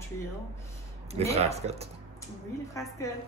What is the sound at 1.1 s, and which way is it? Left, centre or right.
Speech, centre.